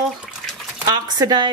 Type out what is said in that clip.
Oxidizer.